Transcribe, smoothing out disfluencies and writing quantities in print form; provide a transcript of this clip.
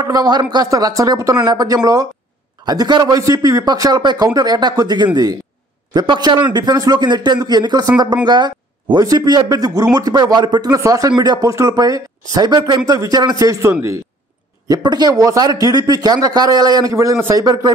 వ్యవహారం కాస్త రచ్చరేపుతున్న నేపథ్యంలో అధికార వైసీపీ విపక్షాలపై కౌంటర్ అటాక్ దిగింది. విపక్షాలను డిఫెన్స్ లోకి నెట్టేందుకు ఎన్నికల సందర్భంగా వైసీపీ అభ్యర్థి గురుమూర్తిపై వారు పెట్టిన సోషల్ మీడియా పోస్టులపై సైబర్ క్రైమ్తో విచారణ చేయిస్తోంది. ఇప్పటికే ఓసారి టీడీపీ కేంద్ర కార్యాలయానికి వెళ్లిన సైబర్ క్రైమ్.